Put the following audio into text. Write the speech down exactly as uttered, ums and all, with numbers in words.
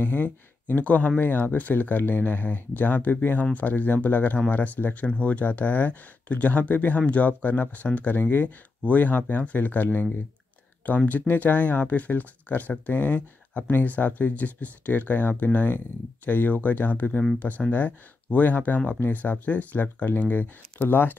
हैं, इनको हमें यहाँ पे फिल कर लेना है। जहाँ पे भी हम फॉर एग्जांपल अगर हमारा सिलेक्शन हो जाता है तो जहाँ पे भी हम जॉब करना पसंद करेंगे वो यहाँ पे हम फिल कर लेंगे। तो हम जितने चाहें यहाँ पे फिल कर सकते हैं अपने हिसाब से, जिस भी स्टेट का यहाँ पे नए चाहिए होगा, जहाँ पे भी हमें पसंद है वो यहाँ पे हम अपने हिसाब से सिलेक्ट कर लेंगे। तो लास्ट।